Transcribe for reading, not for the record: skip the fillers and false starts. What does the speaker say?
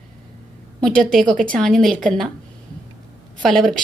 മുറ്റത്തേക്കൊക്കെ ചാഞ്ഞു നിൽക്കുന്ന ഫലവൃക്ഷ.